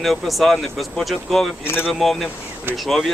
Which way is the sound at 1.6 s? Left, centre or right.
Left.